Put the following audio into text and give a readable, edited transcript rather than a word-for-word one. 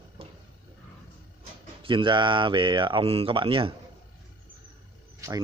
Chuyên gia về ong các bạn nhé. Anh.